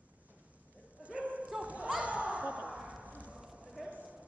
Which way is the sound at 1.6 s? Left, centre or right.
Right.